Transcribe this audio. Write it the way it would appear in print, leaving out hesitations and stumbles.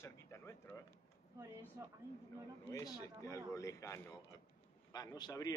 Cerquita nuestro, ¿eh? Por eso, ay, no, no es algo lejano. Va, no sabría.